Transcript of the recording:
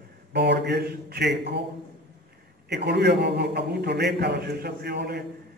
Borges, ceco, e con lui avevo avuto netta la sensazione.